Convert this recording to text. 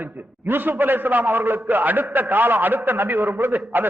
யூசுப் அலைஹிஸ்ஸலாம் அவர்களுக்கு அடுத்த காலம், அடுத்த நபி வரும் பொழுது அந்த